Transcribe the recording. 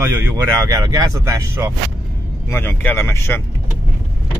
Nagyon jól reagál a gázadásra, nagyon kellemesen.